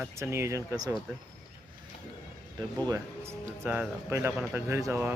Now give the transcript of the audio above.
आजचं नियोजन कसं होतं तर बघूया. तर पहिला आपण आता घरी जाऊ.